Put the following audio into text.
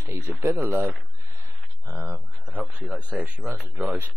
Needs a bit of love. And hopefully, like I say, if she runs and drives,